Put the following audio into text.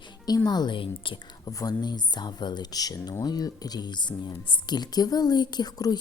І маленькі, вони за величиною різні. Скільки великих кругів?